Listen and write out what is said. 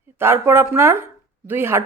তারপর আপনার দুই হাঁটু।